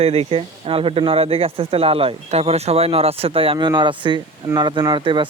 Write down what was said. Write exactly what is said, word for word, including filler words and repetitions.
এদিকে অল্প একটু নড়া দিকে আস্তে আস্তে লাল হয়। তারপরে সবাই নড়াচ্ছে, তাই আমিও নড়াচ্ছি। নড়াতে নড়াতে ব্যাস।